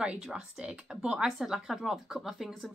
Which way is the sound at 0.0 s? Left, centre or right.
Centre.